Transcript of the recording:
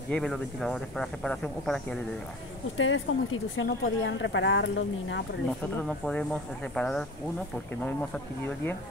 Lleve los ventiladores para reparación o para que le dé de baja. Ustedes como institución no podían repararlos ni nada por el estilo. Nosotros no podemos reparar uno porque no hemos adquirido el bien.